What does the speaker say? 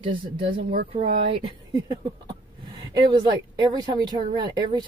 Doesn't work right. You know? And it was like every time you turn around, every